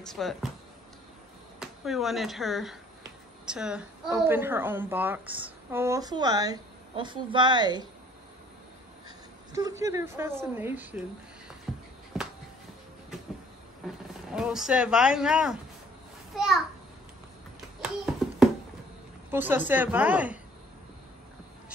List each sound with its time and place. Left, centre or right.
0.0 s speech: centre
1.6 s a woman's voice: centre
9.5 s a woman's voice: centre
11.7 s music: centre
12.1 s a sound: centre
14.3 s speech: centre
16.3 s a sound: centre
17.8 s a sound: centre
19.3 s speech: centre